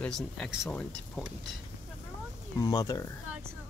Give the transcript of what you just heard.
That is an excellent point. Mother.